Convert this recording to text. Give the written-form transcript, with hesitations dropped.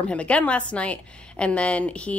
From him again last night, and then he